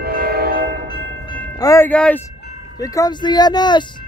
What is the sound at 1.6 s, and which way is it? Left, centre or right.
Speech, centre.